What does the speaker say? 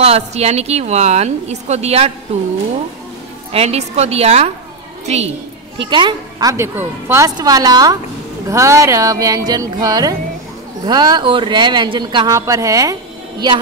First यानी कि 1, इसको दिया 2 एंड इसको दिया 3। ठीक है, अब देखो फर्स्ट वाला घर व्यंजन घर, घ और र व्यंजन कहाँ पर है? यहाँ।